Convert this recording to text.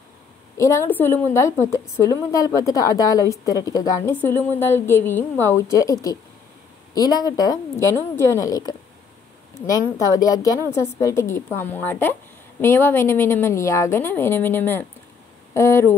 ඊළඟට සුළු මුදල් පොත. සුළු මුදල් පොතට අදාළ විස්තර ටික ගන්න සුළු මුදල් ගෙවීම් වවුචර් එකේ. ඊළඟට ගැනුම් ජර්නල් එක. දැන් තව දෙයක් ගැන උසස් පෙළට ගියපුවාම ඔයාට මේවා වෙන වෙනම ලියාගෙන වෙන වෙනම.